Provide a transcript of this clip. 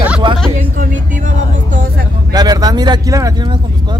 Tatuajes. Y en comitiva vamos todos a comer. La verdad, mira, aquí la verdad, aquí con tus cosas.